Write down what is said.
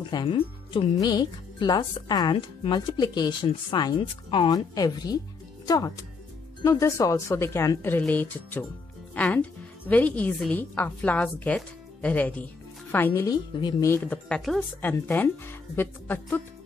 Them to make plus and multiplication signs on every dot. Now this also they can relate it to, and very easily our flowers get ready. Finally, we make the petals, and then with a tooth.